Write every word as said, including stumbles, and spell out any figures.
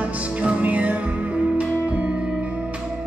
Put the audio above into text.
Come in.